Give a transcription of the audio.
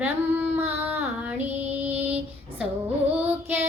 Brahmani Saukhya.